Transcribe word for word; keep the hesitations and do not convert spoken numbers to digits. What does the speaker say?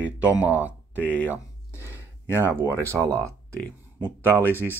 Tomaattia ja jäävuorisalaattia. Mutta tää oli siis.